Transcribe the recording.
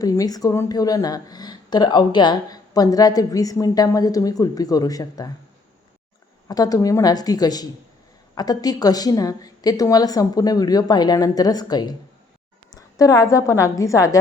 Premix करून ठेवलं ना तर अवघ्या 15 ते 20 मिनिटांमध्ये तुम्ही कुल्फी करू शकता. आता तुम्ही म्हणाल ती कशी? आता ती कशी ना ते तुम्हाला संपूर्ण व्हिडिओ पाहिल्यानंतरच कळेल. तर आज आपण अगदी साध्या.